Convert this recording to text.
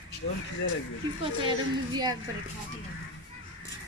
যখন খিদে লাগবে। কি কথা, এটা মুরগি একবারে খাওয়া।